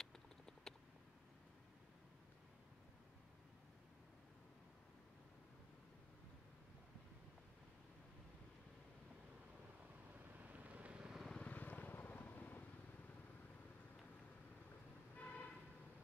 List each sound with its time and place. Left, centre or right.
0.0 s typing: centre
10.3 s vehicle: right
11.3 s vehicle: left
15.1 s a sound: left